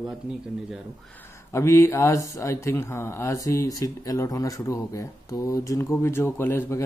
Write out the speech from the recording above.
बात नहीं करने जा रहा हूँ। अभी आज I think हाँ आज ही सीट अलॉट होना शुरू हो गया, तो जिनको भी जो कॉलेज वगैरह।